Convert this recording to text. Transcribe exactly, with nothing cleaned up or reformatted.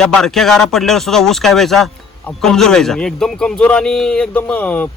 त्या बारक्या गारा पडल्यावर सुद्धा ऊस काय व्हायचा? कमजोर व्हायचा. एकदम कमजोर आणि एकदम अं,